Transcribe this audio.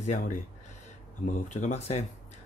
Video để mở hộp cho các bác xem.